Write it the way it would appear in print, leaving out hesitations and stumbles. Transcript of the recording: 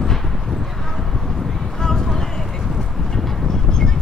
How tall?